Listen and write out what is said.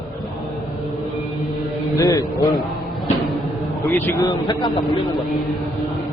네, 어우. 여기 지금 횟감 다 몰려놓은 것 같아요.